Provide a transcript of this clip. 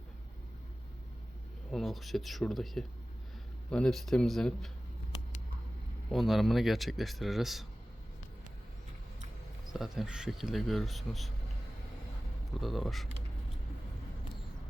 Onun oksijeti şuradaki. Bunların hepsi temizlenip onarımını gerçekleştireceğiz. Zaten şu şekilde görürsünüz. Burada da var.